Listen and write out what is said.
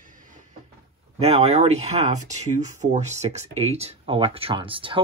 Now, I already have 2, 4, 6, 8 electrons total.